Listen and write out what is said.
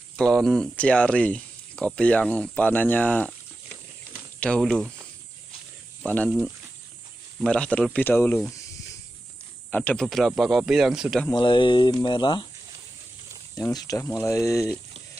Klon Ciari, kopi yang panennya dahulu, panen merah terlebih dahulu. Ada beberapa kopi yang sudah mulai merah, yang sudah mulai.